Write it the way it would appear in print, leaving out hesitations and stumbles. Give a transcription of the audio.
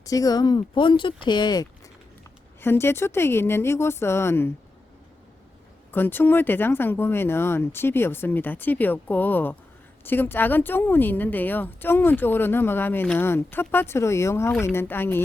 지금 본주택, 현재 주택이 있는 이곳은 건축물 대장상 보면은 집이 없습니다. 집이 없고 지금 작은 쪽문이 있는데요. 쪽문 쪽으로 넘어가면은 텃밭으로 이용하고 있는 땅이.